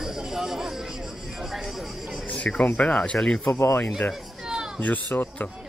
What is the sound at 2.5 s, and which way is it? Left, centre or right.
Speech, left.